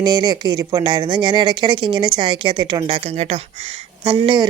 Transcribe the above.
പുതിനയിലയൊക്കെ ഇരിപ്പുണ്ടായിരുന്നു. ഞാൻ ഇടയ്ക്കിടയ്ക്ക് ഇങ്ങനെ ചായക്കകത്തിട്ടുണ്ടാക്കും കേട്ടോ. നല്ലൊരു.